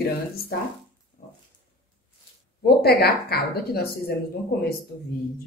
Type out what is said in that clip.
Grandes, tá? Ó. Vou pegar a calda que nós fizemos no começo do vídeo.